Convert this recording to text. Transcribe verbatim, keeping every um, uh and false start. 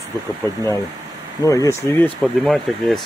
Только подняли. Но если весь поднимать, как я.